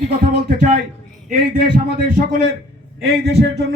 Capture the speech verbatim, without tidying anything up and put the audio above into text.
কথা বলতে চাই, এই দেশ আমাদের সকলের, এই দেশের জন্য।